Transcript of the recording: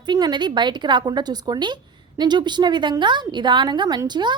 Stuffing అనేది బయటికి రాకుండా చూసుకోండి. నేను చూపించిన విధంగా నిదానంగా మంచిగా.